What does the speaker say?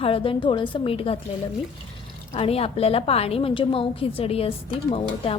हळद आणि थोडंसं मीठ घातलेलं मी. आणि आपल्याला पाणी म्हणजे मऊ खिचडी असती मऊ, त्या.